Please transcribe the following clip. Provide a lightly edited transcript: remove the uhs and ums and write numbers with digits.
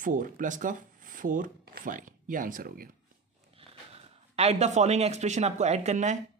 4 plus का 4y, ये answer हो गया। Add the following expression आपको ऐड करना है।